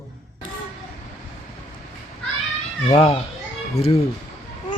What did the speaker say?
Waheguru.